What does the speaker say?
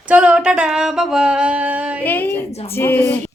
চলো টাটা, বাবা। এই যে।